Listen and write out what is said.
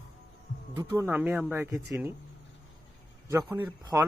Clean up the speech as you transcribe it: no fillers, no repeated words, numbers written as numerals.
দুটো নামে আমরা একে চিনি। যখন এর ফল